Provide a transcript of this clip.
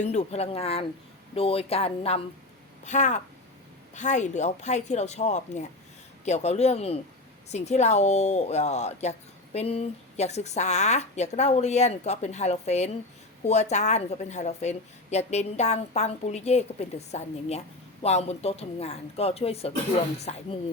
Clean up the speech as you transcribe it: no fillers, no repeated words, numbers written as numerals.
ดึงดูดพลังงานโดยการนำภาพ ไพ่หรือเอาไพ่ที่เราชอบเนี่ยเกี่ยวกับเรื่องสิ่งที่เรา อยากเป็นอยากศึกษา อยากเล่าเรียนก็เป็น Hierophant ครูอาจารย์ก็เป็น Hierophant อยากเด่นดังปังปุริเย่ก็เป็น The Sun อย่างเงี้ยวางบนโต๊ะทำงานก็ช่วยเสริมดวงสายมู